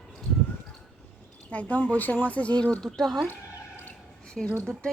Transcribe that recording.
একদম বৈশাখ মাসে যেই রোদ্দুরটা হয় সেই রোদ্দুরটাই।